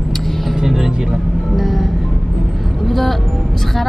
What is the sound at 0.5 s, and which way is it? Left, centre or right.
Speech, centre.